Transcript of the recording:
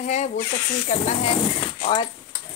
है वो सेक्शन करना है। और।